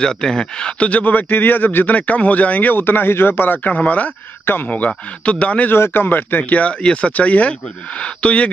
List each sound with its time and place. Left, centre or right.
0.0 s a man's voice: centre
5.7 s a man's voice: left